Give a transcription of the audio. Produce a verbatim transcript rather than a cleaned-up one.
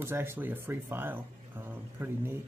Was actually a free file. Um, pretty neat.